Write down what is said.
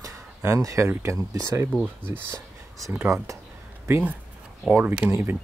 And here we can disable this SIM card pin, or we can even